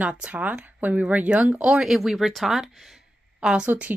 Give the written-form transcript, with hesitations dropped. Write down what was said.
Not taught when we were young, or if we were taught, also teach.